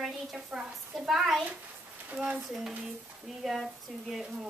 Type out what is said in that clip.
Ready to frost. Goodbye. Come on, Cindy. We got to get home.